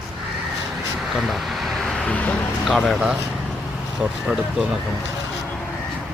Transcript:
കണ്ട, ഈ കടയുടെ തൊട്ടടുത്ത് നിൽക്കണം.